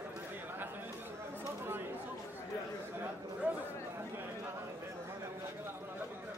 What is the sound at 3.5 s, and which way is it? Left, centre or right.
Chatter, right.